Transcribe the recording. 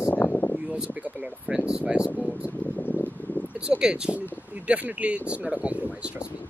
And you also pick up a lot of friends via sports. It's okay. It's not a compromise, trust me.